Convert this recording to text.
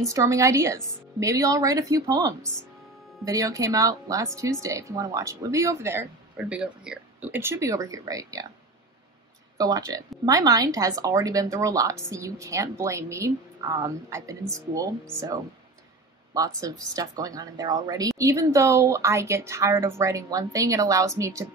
Brainstorming ideas. Maybe I'll write a few poems. Video came out last Tuesday if you want to watch it. It would be over there, or it'd be over here. It should be over here, right? Yeah. Go watch it. My mind has already been through a lot, so you can't blame me. I've been in school, so lots of stuff going on in there already. Even though I get tired of writing one thing, it allows me to